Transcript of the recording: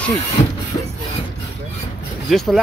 Sheet. Just the